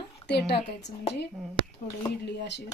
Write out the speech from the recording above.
ते टाकायचं, म्हणजे थोडं इडली अशी.